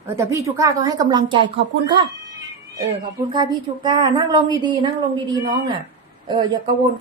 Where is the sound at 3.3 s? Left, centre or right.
Centre.